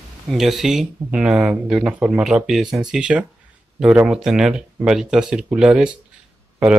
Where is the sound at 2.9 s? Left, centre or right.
Centre.